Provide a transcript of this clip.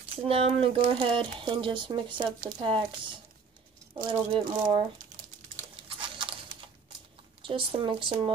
So now I'm going to go ahead and just mix up the packs a little bit more, just to mix them